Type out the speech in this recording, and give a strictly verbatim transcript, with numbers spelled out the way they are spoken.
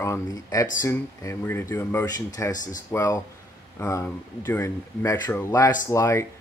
On the Epson, and we're gonna do a motion test as well, um, doing Metro Last Light.